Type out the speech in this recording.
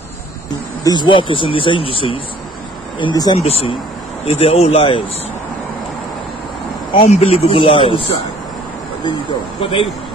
These workers in these agencies, in this embassy, is they're all liars. Unbelievable liars. But then you go. But they.